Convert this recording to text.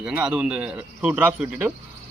அது வந்து 2 ட்ராப்ஸ் விட்டுட்டு.